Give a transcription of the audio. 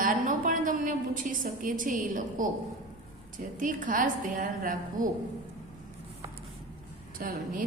12નો પણ તમને પૂછી શકે છે એ લોકો, જેથી ખાસ ધ્યાન રાખવું. ચાલો.